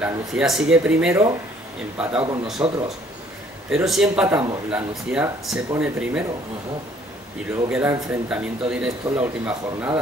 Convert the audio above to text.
La Nucía sigue primero, empatado con nosotros. Pero si empatamos, la Nucía se pone primero. Y luego queda enfrentamiento directo en la última jornada.